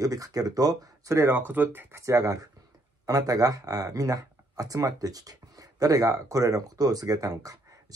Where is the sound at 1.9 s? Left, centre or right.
Right.